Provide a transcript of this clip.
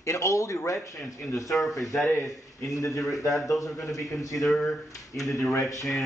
In all directions in the surface, that is, that those are going to be considered in the direction.